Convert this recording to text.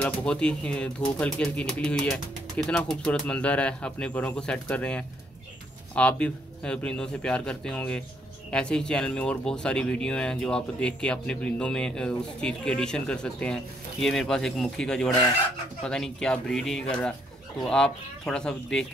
बहुत ही धूप हल्की हल्की निकली हुई है, कितना खूबसूरत मंज़र है। अपने परों को सेट कर रहे हैं। आप भी परिंदों से प्यार करते होंगे। ऐसे ही चैनल में और बहुत सारी वीडियो हैं जो आप देख के अपने परिंदों में उस चीज़ की एडिशन कर सकते हैं। ये मेरे पास एक मुखी का जोड़ा है, पता नहीं क्या ब्रीड ही नहीं कर रहा, तो आप थोड़ा सा देख।